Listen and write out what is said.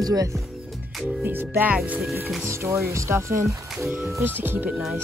With these bags that you can store your stuff in just to keep it nice.